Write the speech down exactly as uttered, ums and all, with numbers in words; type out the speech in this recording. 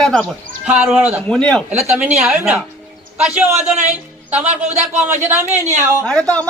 હતા પણ. સારું હાલો તાર. હું નહીં આવું. એટલે તમે નહીં આવે એમ ને? કશો વાંધો નહીં, તમારે કોઈ બધા કોમ હશે તો તમે નહીં આવો. અરે તો.